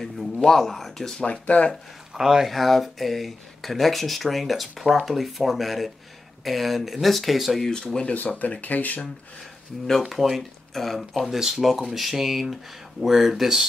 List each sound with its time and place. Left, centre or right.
0.0 s speech: centre
1.4 s speech: left
2.1 s speech: centre
2.5 s speech: centre
7.6 s speech: centre
8.1 s speech: left
10.0 s speech: centre